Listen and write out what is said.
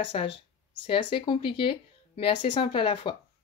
Passage. C'est assez compliqué, mais assez simple à la fois.